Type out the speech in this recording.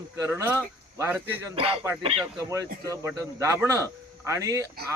करणं, भारतीय जनता पार्टीचं कमळचं बटन दाबणं आणि.